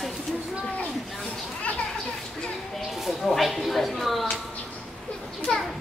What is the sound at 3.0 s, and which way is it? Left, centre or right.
Speech, centre.